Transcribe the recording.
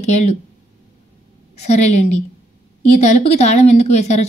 ఏళ్ళు. సరేలేండి, ఈ తలుపుకి తాళం ఎందుకు వేశారో?